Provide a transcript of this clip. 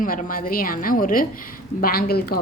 வர மாதிரியான ஒரு பேங்கிள்.